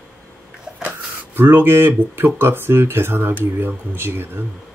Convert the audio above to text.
블록의 목표값을 계산하기 위한 공식에는